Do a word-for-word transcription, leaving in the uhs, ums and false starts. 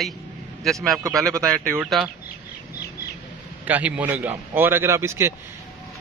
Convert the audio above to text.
जैसे मैं आपको पहले बताया, टोयोटा का ही मोनोग्राम। और अगर आप इसके।